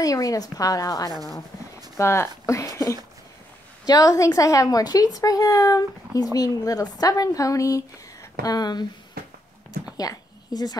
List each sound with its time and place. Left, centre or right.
0.0 s speech: left
2.0 s speech: left
3.8 s speech: left
9.9 s a sound: left